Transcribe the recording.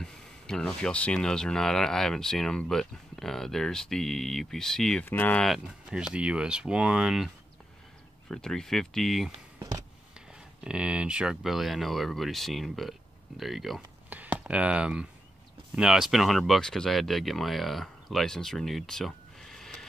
I don't know if y'all seen those or not. I haven't seen them, but there's the UPC. If not, here's the US1 for $350. And Shark Belly, I know everybody's seen, but there you go. No, I spent $100 because I had to get my license renewed. So.